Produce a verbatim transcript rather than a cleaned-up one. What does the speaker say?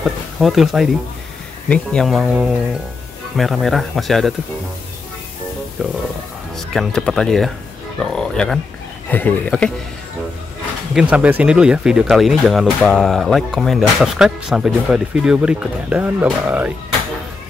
Hot Wheels I D. Nih yang mau merah-merah masih ada tuh. Tuh, scan cepet aja ya. Tuh, ya kan? Hehe, oke. Mungkin sampai sini dulu ya video kali ini. Jangan lupa like, comment, dan subscribe. Sampai jumpa di video berikutnya. Dan bye-bye.